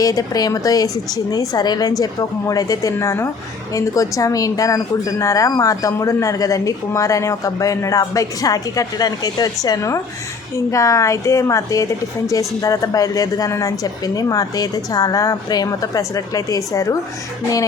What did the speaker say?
అయితే ప్రేమతో వేసి ఇచ్చింది. సరేలే అని చెప్పి ఒక మూడైతే తిన్నాను. ఎందుకు వచ్చాము ఏంటని అనుకుంటున్నారా? మా తమ్ముడు ఉన్నాడు కదండి, కుమార్ అనే ఒక అబ్బాయి ఉన్నాడు. ఆ అబ్బాయికి రాఖీ కట్టడానికి అయితే వచ్చాను. ఇంకా అయితే మా అత్తయ్య అయితే టిఫిన్ చేసిన తర్వాత బయలుదేరదుగానని అని చెప్పింది. మా అత్తయ్య అయితే చాలా ప్రేమతో పెసరట్లు అయితే వేశారు. నేను.